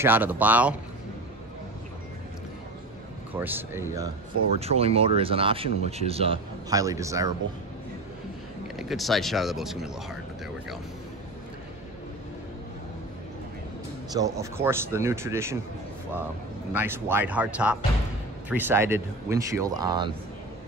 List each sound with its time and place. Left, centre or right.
0.0 s speech: centre
3.3 s speech: centre
4.6 s speech: centre
8.7 s speech: centre
14.1 s speech: centre
16.7 s speech: centre